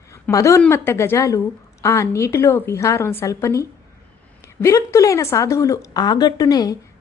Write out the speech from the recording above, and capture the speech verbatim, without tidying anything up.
మదోన్మత్త గజాలు ఆ నీటిలో విహారం సల్పని, విరక్తులైన సాధువులు ఆగట్టునే.